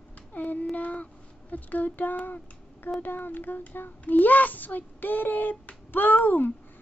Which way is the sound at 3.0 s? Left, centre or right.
Left.